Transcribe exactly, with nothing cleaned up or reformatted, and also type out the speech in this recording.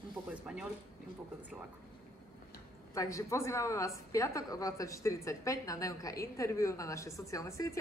Un poco de español y un poco de eslovaco. Takže pozývame vás v piatok o dvadsať štyridsaťpäť na Neonka Interview na naše sociálne siete.